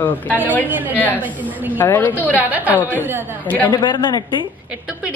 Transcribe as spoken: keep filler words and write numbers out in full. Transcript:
തലവഴി ഇങ്ങനെ ഇടാൻ പറ്റുന്നത്. അതായത് കൊളുത്തൂരാതെ തലവഴി. എന്റെ പേരെന്താണ്? എട്ട് എട്ടുപിടി.